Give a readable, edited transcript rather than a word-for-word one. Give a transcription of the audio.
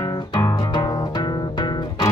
(no speech)